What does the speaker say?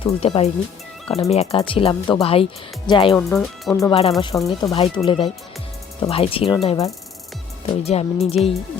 তুলতে পারিনি, কারণ আমি একা ছিলাম। তো ভাই যায় অন্যবার আমার সঙ্গে, তো ভাই তুলে দেয়, তো ভাই ছিল না এবার। তো ওই যে আমি নিজেই।